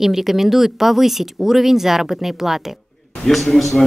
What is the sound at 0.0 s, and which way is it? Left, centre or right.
A man's voice, centre.